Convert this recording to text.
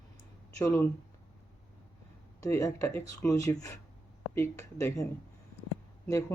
চলুন দুই একটা এক্সক্লুসিভ পিক দেখে নিই। দেখুন।